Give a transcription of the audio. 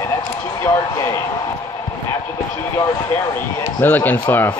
And that's a 2-yard gain. After the 2-yard carry, We're looking for a